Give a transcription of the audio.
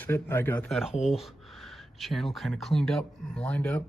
I got that whole channel kind of cleaned up, lined up.